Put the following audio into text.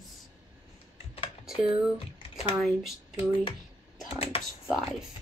2 times 3 times 5.